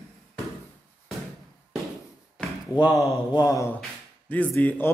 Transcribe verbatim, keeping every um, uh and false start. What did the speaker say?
Wow, wow. This is the